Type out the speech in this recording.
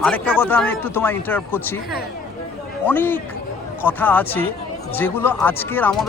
আরেকটা কথা আমি একটু তোমায় ইন্টারাপ্ট করছি। হ্যাঁ। অনেক কথা আছে যেগুলো আজকের আমাদের।